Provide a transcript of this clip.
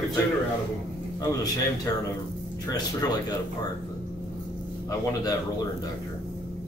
A tuner out of them. I was ashamed tearing a transmitter like that apart, but I wanted that roller inductor.